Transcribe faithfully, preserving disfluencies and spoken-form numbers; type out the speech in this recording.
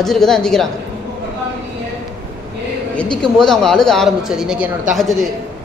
ஃபஜ்ருக்கு தான் எந்திக்கிறாங்க. எந்திக்கும் போது அவங்க அழுக ஆரம்பிச்சது, இன்றைக்கி என்னோடய தஹஜ்ஜுத்.